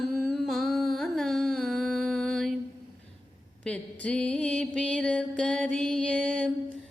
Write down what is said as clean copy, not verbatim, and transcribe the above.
அம்மானாய். பெற்றி பிறர்க்கரிய.